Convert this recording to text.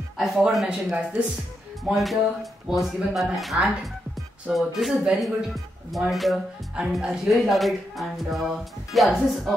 I forgot to mention guys, this monitor was given by my aunt. So this is very good monitor and I really love it. And yeah, this is